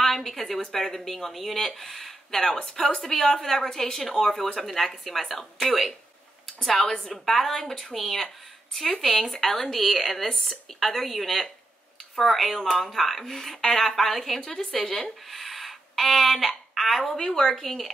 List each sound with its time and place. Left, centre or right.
0.0 s a sound: centre
0.3 s speech: centre
3.0 s a woman's voice: centre
6.7 s a woman's voice: centre
9.8 s speech: centre
12.6 s speech: left
12.9 s a woman's voice: centre
14.4 s speech: centre
17.2 s a woman's voice: centre